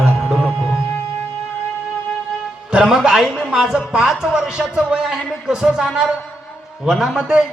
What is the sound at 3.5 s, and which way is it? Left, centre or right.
Speech, centre.